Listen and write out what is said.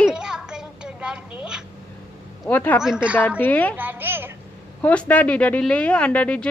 What happened to Daddy? What happened to Daddy? Daddy. Who's Daddy? Daddy Leo and Daddy.